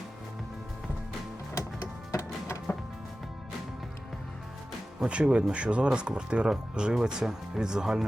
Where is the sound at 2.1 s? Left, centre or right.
Left.